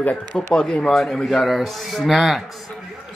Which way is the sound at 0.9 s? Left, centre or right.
Centre.